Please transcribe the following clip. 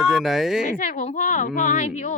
ຈັ່ງໃດ? ไม่ใช่ของพ่อ พ่อให้พี่โอ